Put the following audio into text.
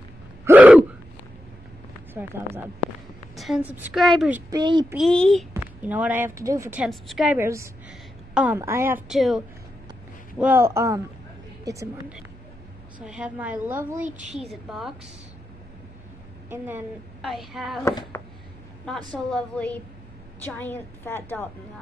Who? Sorry if that was loud. 10 subscribers, baby! You know what I have to do for 10 subscribers? I have to, well, it's a Monday. So I have my lovely Cheez-It box. And then I have not so lovely giant fat Dalton.